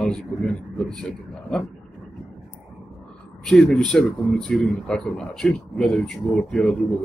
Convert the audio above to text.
Nalazi kod mene 20 dana. Psi između sebe komuniciraju na takav način, gledajući govor tijela drugoga.